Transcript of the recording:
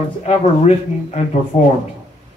Ever written and performed.